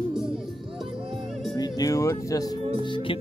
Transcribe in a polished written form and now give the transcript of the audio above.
Redo it, just keep.